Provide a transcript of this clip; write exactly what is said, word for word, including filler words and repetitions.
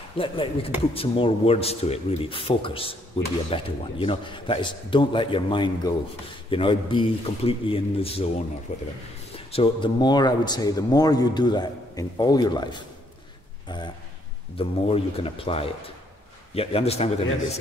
Let, let, we can put some more words to it, really. Focus would be a better one, you know. That is, don't let your mind go, you know, be completely in the zone or whatever. So the more, I would say, the more you do that in all your life, uh, the more you can apply it. Yeah, you understand what I mean? Yes.